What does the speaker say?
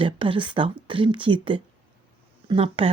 Перестав тремтіти. Напевно.